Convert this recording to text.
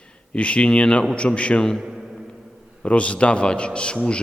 Jeśli nie nauczą się rozdawać, służyć.